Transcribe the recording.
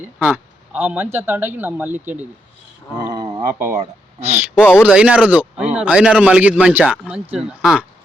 ಆ ಮಂಚ ತಗೊಂಡೋಗಿ ನಮ್ಮ ಮಲ್ಲಿಕೊಂಡಿದ್ವಿ. ಆ ಪವಾಡ. ಓ, ಅವ್ರದ್ದು ಐನಾರದು, ಐನಾರು ಮಲಗಿದ್ ಮಂಚ. ಮಂಚ.